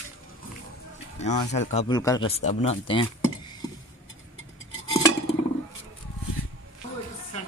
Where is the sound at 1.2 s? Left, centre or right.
Centre.